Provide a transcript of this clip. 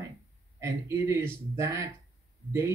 And it is that data.